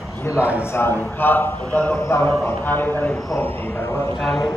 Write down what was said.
Nilai zan kha total lockdown avang khanin kan inkhawm thei ta lo a tikhanin.